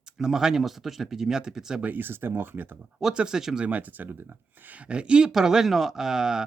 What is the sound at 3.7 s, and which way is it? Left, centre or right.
Speech, right.